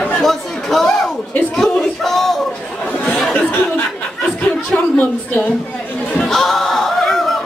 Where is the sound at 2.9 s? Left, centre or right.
Centre.